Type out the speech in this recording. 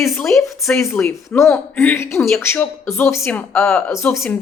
Злив, ну, якщо зовсім.